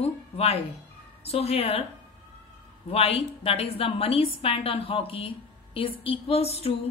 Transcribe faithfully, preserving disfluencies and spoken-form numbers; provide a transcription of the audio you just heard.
Y. So here Y, that is the money spent on hockey, is equals to